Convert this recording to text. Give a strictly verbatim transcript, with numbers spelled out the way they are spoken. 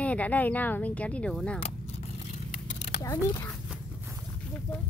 Đã đầy nào, mình kéo đi đổ nào. Kéo đi thôi. Được chưa?